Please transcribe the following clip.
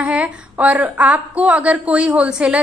है। और आपको अगर कोई होलसेलर